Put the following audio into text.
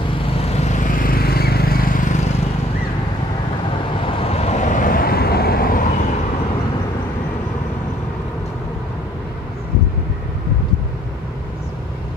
(no speech)